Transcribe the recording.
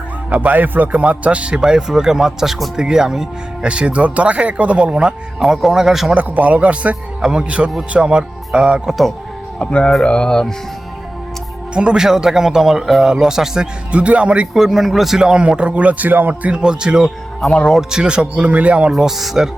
বায়োফ্লকে মাছ চাষ। সেই বায়োফ্লকে মাছ চাষ করতে গিয়ে আমি সেই ধরা খাই এক কথা বলবো না, আমার করোনাকালীন সময়টা খুব ভালো কাটছে। এমনকি সর্বোচ্চ আমার কত আপনার 15-20 হাজার টাকা মতো আমার লস আসছে। যদিও আমার ইকুইপমেন্টগুলো ছিল, আমার মোটরগুলো ছিল, আমার তিরপল ছিল, আমার রড ছিল, সবগুলো মিলিয়ে আমার লসের।